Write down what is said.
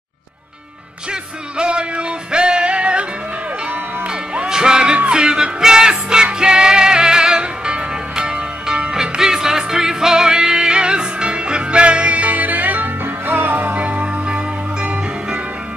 Just a loyal fan, trying to do the best I can. But these last 3-4 years have made it hard.